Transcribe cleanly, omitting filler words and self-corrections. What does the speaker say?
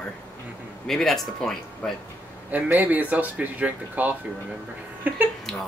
Mm-hmm. Maybe that's the point, but... And maybe it's also because you drank the coffee, remember? Oh.